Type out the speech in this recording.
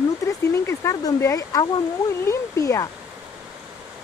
Nutrias tienen que estar donde hay agua muy limpia.